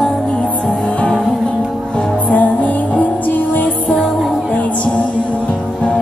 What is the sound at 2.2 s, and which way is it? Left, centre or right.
Music, left.